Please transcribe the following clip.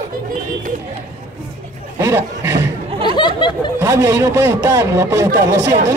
Mira. Javi, ahí no puede estar, no puede estar, lo siento.